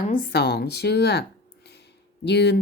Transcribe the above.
งสองเชือก ยืน